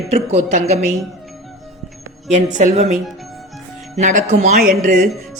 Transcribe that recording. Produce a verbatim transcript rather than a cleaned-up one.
பெற்றுக்கோ தங்கமே, என் செல்வமே. நடக்குமா என்று.